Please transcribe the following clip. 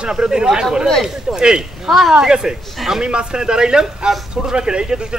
আপনারা দুজন বসে পড়েন। এই ঠিক আছে, আমি মাঝখানে দাঁড়াইলাম আর ছোটরা কেডা? এই যে দুজন।